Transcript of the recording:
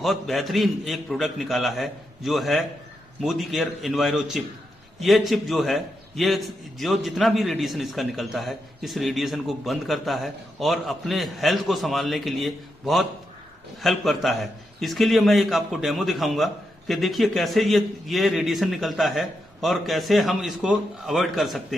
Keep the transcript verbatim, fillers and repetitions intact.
बहुत बेहतरीन एक प्रोडक्ट निकाला है जो है मोदी care enviro chip. ये चिप जो है, ये जो जितना भी रेडिएशन इसका निकलता है, इस रेडिएशन को बंद करता है और अपने हेल्थ को संभालने के लिए बहुत हेल्प करता है। इसके लिए मैं एक आपको डेमो दिखाऊंगा कि देखिए कैसे ये ये रेडिएशन निकलता है और कैसे हम इसको अवॉइड कर सकते हैं।